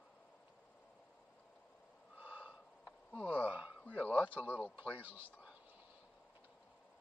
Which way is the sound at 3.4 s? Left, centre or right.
Centre.